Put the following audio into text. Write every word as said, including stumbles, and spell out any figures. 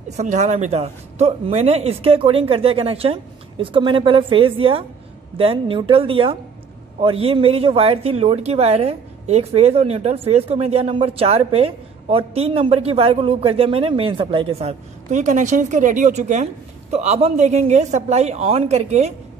समझाना भी था। तो मैंने इसके अकॉर्डिंग कर दिया कनेक्शन। इसको मैंने पहले फेज़ दिया, then neutral दिया, और ये मेरी जो वायर थी लोड की वायर है, एक फेज़ और न्यूट्रल। फेज़ को मैं दिया नंबर चार पे और तीन नंबर की वायर को लूप कर दिया मैंने मेन सप्लाई के साथ। तो ये कनेक्शन इसके रेडी हो चुके हैं। तो अब हम देखेंगे सप्लाई ऑन करके।